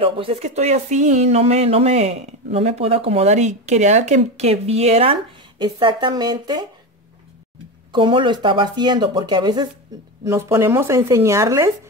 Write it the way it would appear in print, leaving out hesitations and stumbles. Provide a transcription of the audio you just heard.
Pues es que estoy así, no me puedo acomodar y quería que vieran exactamente cómo lo estaba haciendo, porque a veces nos ponemos a enseñarles.